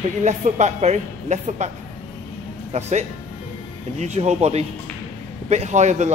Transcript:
Put your left foot back, Berry. Left foot back. That's it. And use your whole body. A bit higher than